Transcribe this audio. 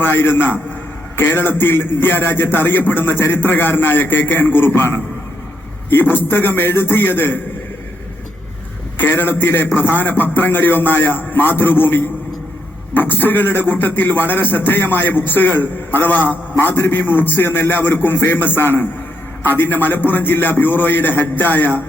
ആയിരുന്ന കേരളത്തിൽ ഇന്ത്യ രാജ്യത്ത് അറിയപ്പെടുന്ന ചരിത്രകാരനായ KKN കുറുപ്പാണ്. ഈ പുസ്തകം എഴുതിയത് കേരളത്തിലെ പ്രധാന പത്രങ്ങളിലൊന്നായ മാതൃഭൂമി ബുക്സുകളുടെ കൂട്ടത്തിൽ വളരെ ശ്രദ്ധേയമായ ബുക്സുകൾ അഥവാ മാതൃഭൂമി ബുക്സ് എന്ന് എല്ലാവർക്കും ഫേമസ് ആണ്. അതിന്റെ മലപ്പുറം ജില്ലാ ബ്യൂറോയുടെ ഹെഡായ